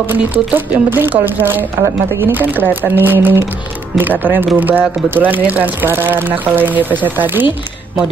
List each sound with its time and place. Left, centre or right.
0.1 s speech: right